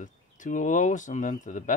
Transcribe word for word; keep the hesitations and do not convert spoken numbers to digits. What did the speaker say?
Two of those, and then to the